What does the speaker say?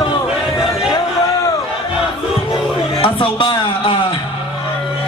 Sasa ubaya.